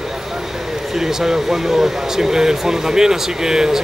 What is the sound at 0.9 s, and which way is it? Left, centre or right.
Speech, centre.